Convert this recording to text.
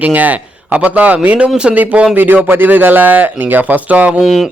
அப்போ தான் மீண்டும் சந்திப்போம் வீடியோ பதிவுகளை நீங்கள் ஃபஸ்ட்டாகவும்.